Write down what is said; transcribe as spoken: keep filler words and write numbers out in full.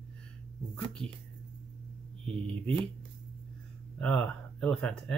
Grookey, Eevee, ah, Elephant.